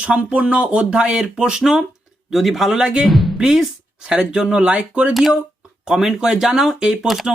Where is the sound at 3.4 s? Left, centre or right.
Centre.